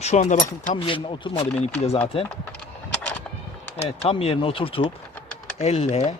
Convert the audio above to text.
Şu anda bakın tam yerine oturmadı benimki de zaten. Evet, tam yerine oturtup elle.